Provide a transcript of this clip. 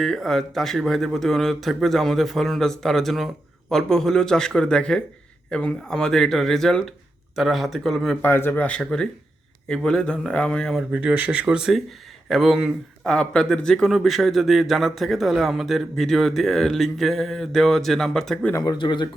চাষি ভাইদের প্রতি অনুরোধ থাকবে যে আমাদের ফলনটা তারা যেন অল্প হলেও চাষ করে দেখে এবং আমাদের এটার রেজাল্ট তারা হাতে কলমে পাওয়া যাবে আশা করি। এই বলে আমি আমার ভিডিও শেষ করছি। এবং আপনাদের যে কোনো বিষয়ে যদি জানার থাকে তাহলে আমাদের ভিডিও লিঙ্কে দেওয়া যে নাম্বার থাকবে, এই নাম্বারে যোগাযোগ।